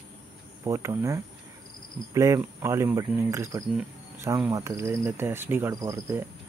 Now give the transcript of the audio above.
Board ஒன்று, play volume button, increase button, song மாற்றுறது, இந்த SD card போடுறது.